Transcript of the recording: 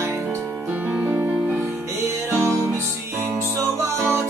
It all may seem so odd.